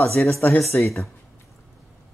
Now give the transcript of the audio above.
Fazer esta receita.